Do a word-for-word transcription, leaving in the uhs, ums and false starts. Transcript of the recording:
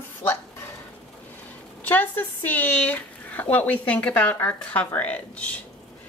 Flip, just to see what we think about our coverage.